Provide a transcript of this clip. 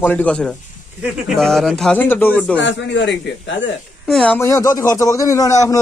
पलेटी कसेर बाह्र थाहा छ नि त डोको डोको। पास पनि गरेको थियो थाहा छ। ए, यहाँ जति खर्च भएको थियो नि आफ्नो।